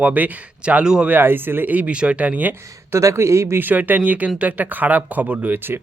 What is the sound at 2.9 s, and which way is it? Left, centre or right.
Speech, right.